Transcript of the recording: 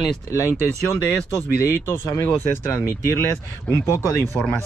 La intención de estos videitos, amigos, es transmitirles un poco de información.